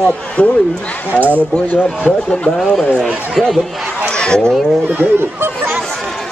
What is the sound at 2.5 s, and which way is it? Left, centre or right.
Speech, centre.